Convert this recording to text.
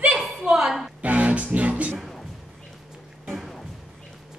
This one. Bad, not.